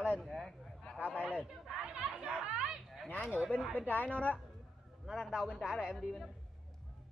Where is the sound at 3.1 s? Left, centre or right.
Left.